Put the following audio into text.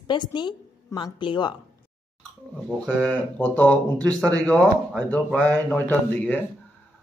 Express ni mangpili o. Bo khe goto 29 tarikh o, aidro prai 9টার দিকে।